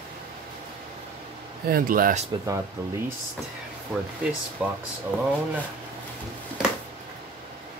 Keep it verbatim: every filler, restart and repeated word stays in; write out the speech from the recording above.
And last but not the least, for this box alone,